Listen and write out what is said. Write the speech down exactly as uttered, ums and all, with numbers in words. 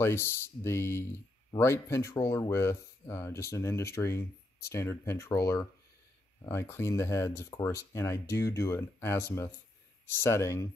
Place the right pinch roller with uh, just an industry standard pinch roller. I clean the heads, of course, and I do do an azimuth setting.